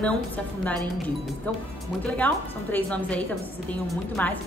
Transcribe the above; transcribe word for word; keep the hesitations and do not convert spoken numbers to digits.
Não se afundarem em dívidas. Então, muito legal, são três nomes aí, talvez você tenham muito mais.